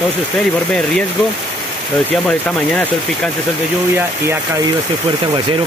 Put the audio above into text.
Todos ustedes, el informe de riesgo, lo decíamos esta mañana, sol picante, sol de lluvia, y ha caído este fuerte aguacero.